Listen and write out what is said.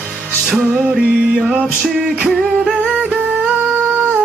소리 없이 그대가.